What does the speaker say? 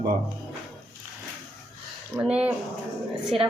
বা মানে সেরকম।